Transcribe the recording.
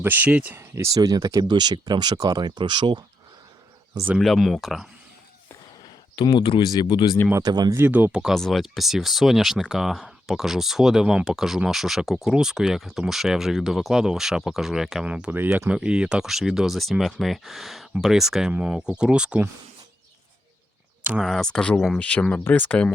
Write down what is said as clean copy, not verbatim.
Дощить, і сьогодні такий дощик прям шикарний пройшов. Земля мокра. Тому, друзі, буду знімати вам відео, показувати посів соняшника, покажу сходи вам, покажу нашу ще кукурузку, тому що я вже відео викладував, ще покажу, яке воно буде. І також відео засніму, як ми бризкаємо кукурузку. Скажу вам, чим ми бризкаємо.